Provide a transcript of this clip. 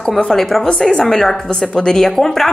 Como eu falei pra vocês, a melhor que você poderia comprar.